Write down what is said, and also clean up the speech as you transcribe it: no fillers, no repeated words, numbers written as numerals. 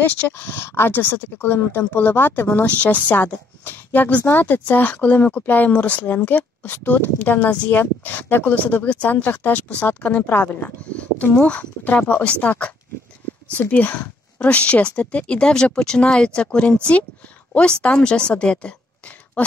Вище, адже все-таки, коли ми будемо поливати, воно ще сяде. Як ви знаєте, це коли ми купляємо рослинки, ось тут, де в нас є, деколи в садових центрах теж посадка неправильна. Тому треба ось так собі розчистити, і де вже починаються корінці, ось там вже садити. Ось.